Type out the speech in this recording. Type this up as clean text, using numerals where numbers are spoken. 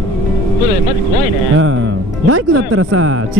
そうだね、マジ怖いね。うん。バイクだったらさ、